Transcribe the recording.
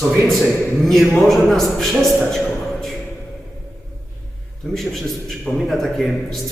Co więcej, nie może nas przestać kochać. To mi się przypomina takie